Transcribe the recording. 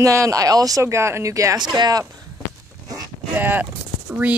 And then I also got a new gas cap that